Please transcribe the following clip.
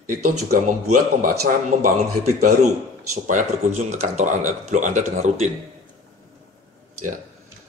Itu juga membuat pembaca membangun habit baru supaya berkunjung ke kantor Anda, blog Anda dengan rutin. Ya.